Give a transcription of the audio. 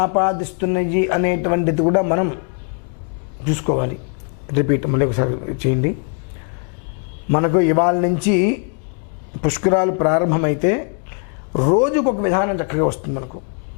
ఆపాదిస్తున్నాయి అనేటువంటిది కూడా మనం చూసుకోవాలి. రిపీట్ మళ్ళీ ఒకసారి చేయండి. మనకు ఇవాళ నుంచి పుష్కరాలు ప్రారంభమైతే రోజుకు ఒక విధానం చక్కగా వస్తుంది మనకు.